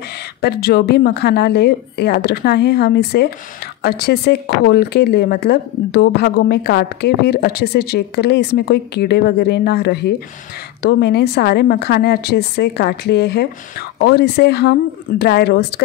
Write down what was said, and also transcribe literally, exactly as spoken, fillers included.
पर जो भी मखाना ले, याद रखना है हम इसे अच्छे से खोल के ले, मतलब दो भागों में काट के फिर अच्छे से चेक कर ले, इसमें कोई कीड़े वगैरह ना रहे। तो मैंने सारे मखाने अच्छे से काट लिए हैं और इसे हम ड्राई रोस्ट।